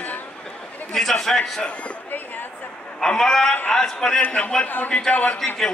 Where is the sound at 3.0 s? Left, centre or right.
Centre.